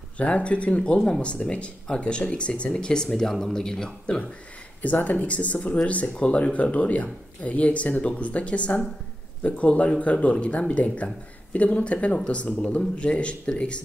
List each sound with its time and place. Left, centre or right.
0.2 s speech: left; by 4.2 s centre
4.8 s speech: left